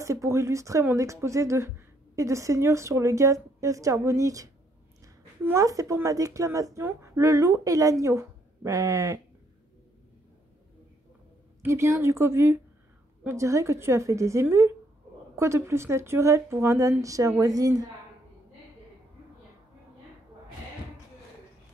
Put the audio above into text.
C'est pour illustrer mon exposé de Seigneur sur le gaz carbonique. Moi, c'est pour ma déclamation Le loup et l'agneau. Mais... Eh bien, Ducobu, on dirait que tu as fait des émules. Quoi de plus naturel pour un âne, chère voisine?